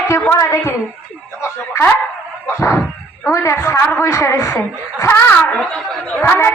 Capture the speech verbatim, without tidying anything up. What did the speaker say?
কেউ পড়া দেখিনি। হ্যাঁ, ওই দেখ স্যার বসে রয়েছে। স্যার।